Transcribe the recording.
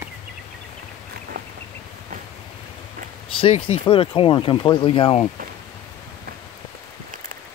60 foot of corn completely gone.